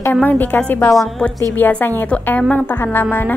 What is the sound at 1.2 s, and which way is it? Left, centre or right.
Speech, centre.